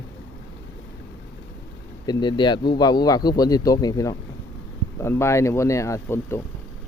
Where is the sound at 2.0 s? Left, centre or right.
Centre.